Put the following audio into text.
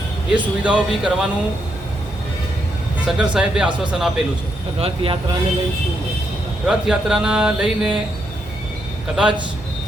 એ સુવિધાઓ બી કરવાનું સગર સાહેબે આશ્વાસન આપેલું છે. રથયાત્રાને લઈ શું? રથયાત્રાના લઈને કદાચ.